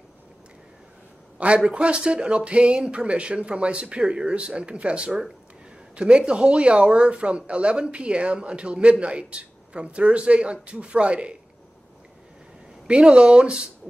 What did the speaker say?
I had requested and obtained permission from my superiors and confessor to make the holy hour from 11 p.m. until midnight, from Thursday to Friday. Being alone